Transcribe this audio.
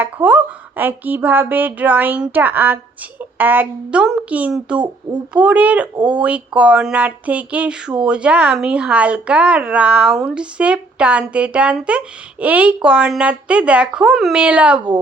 দেখো কিভাবে ড্রয়িংটা আঁকছি, একদম কিন্তু উপরের ওই কর্নার থেকে সোজা আমি হালকা রাউন্ড শেপ টানতে টানতে এই কর্নারতে দেখো মেলাবো।